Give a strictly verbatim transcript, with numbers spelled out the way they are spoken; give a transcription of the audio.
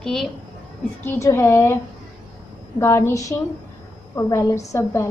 कि इसकी जो है गार्निशिंग और वेल सब।